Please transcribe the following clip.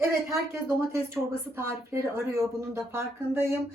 Evet, herkes domates çorbası tarifleri arıyor. Bunun da farkındayım.